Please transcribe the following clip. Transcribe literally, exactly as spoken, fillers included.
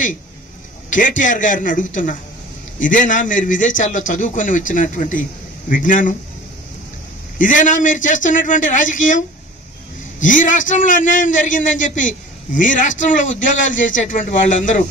కేటీఆర్ గారిని అడుగుతున్నా, ఇదేనా మీరు విదేశాల్లో చదువుకొని వచ్చినటువంటి విజ్ఞానం? ఇదేనా మీరు చేస్తున్నటువంటి రాజకీయం? ఈ రాష్ట్రంలో అన్యాయం జరిగిందని చెప్పి మీ రాష్ట్రంలో ఉద్యోగాలు చేసేటువంటి వాళ్ళందరూ.